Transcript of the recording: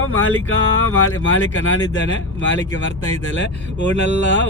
ಮಾಲೀಕ ಮಾಲೀಕ ನಾನಿದ್ದೇನೆ, ಮಾಲೀಕ ಬರ್ತಾ ಇದ್ದಾಳೆ. ಓನಲ್ಲ.